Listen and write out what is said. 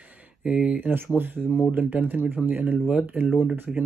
Anastomosis is more than 10 cm from the anal verge and low intersection.